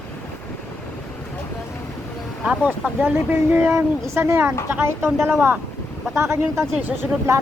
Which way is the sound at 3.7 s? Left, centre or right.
Right.